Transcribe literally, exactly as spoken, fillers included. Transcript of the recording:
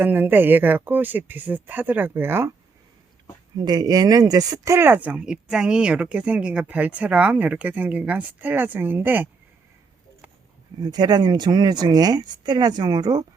였는데 얘가 꽃이 비슷하더라고요. 근데 얘는 이제 스텔라종, 잎장이 이렇게 생긴 거 별처럼 이렇게 생긴 건 스텔라종인데 제라늄 종류 중에 스텔라종으로.